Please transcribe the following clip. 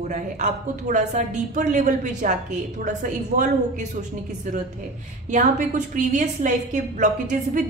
रहा है। आपको थोड़ा सा डीपर लेवल पे जाके थोड़ा सा इवॉल्व होके सोचने की जरूरत है। यहाँ पे कुछ प्रीवियस लाइफ के ब्लॉकेजेस भी।